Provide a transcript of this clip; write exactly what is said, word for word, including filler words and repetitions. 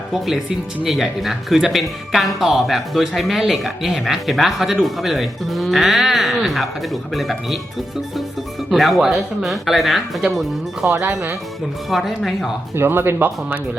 พวกเรซินชิ้นใหญ่ๆเลยนะ คือจะเป็นการต่อแบบโดยใช้แม่เหล็กอ่ะนี่เห็นไหมเห็นไหมเขาจะดูดเข้าไปเลย อืม อ่านะครับเขาจะดูดเข้าไปเลยแบบนี้ฟึบฟึบฟึบฟึบฟึบ หมุนหัวได้ใช่ไหม อะไรนะ มันจะหมุนคอได้ไหม หมุนคอได้ไหมหรอ หรือว่ามันเป็นบล็อกของมันอยู่แล้ว